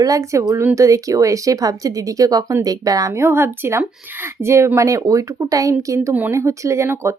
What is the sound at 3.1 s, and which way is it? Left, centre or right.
Speech, right.